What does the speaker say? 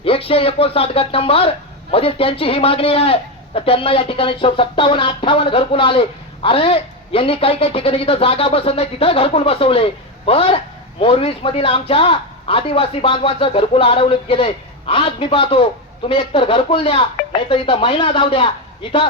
159 गट number मधील त्यांची ही मागणी आहे. तर त्यांना या ठिकाणी 57 58 घरकुल आले. अरे, यांनी काही काही ठिकाणी जिथं जागा बसत नाही तिथं घरकुल बसवले, पण मोरवीस मधील आमच्या आदिवासी बांधवांचं घरकुल अडवले गेले. आज मी पाहतो, तुम्ही एकतर घरकुल द्या, नाहीतर इथं महिना जाऊ द्या इथं.